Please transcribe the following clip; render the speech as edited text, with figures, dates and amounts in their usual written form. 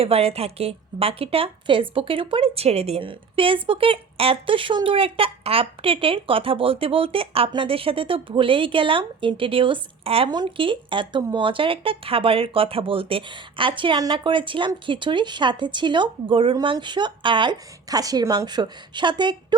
ফেভারে থাকে, বাকিটা ফেসবুকের উপরে ছেড়ে দিন। ফেসবুকের এত সুন্দর একটা আপডেটের কথা বলতে বলতে আপনাদের সাথে তো ভুলেই গেলাম ইন্ট্রোডিউস, এমনকি এত মজার একটা খাবারের কথা বলতে। আজ রান্না করেছিলাম খিচুড়ি, সাথে ছিল গরুর মাংস আর খাসির মাংস, সাথে একটু।